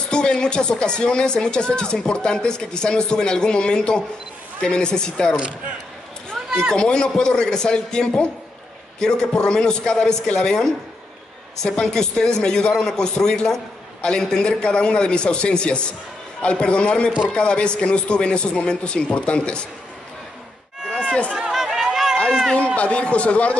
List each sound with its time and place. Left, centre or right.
0.1 s speech: left
6.7 s a man's voice: left
11.8 s a man's voice: centre
20.9 s run: left
21.4 s run: centre
22.8 s a man's voice: left